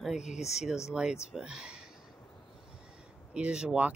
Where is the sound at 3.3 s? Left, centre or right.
Centre.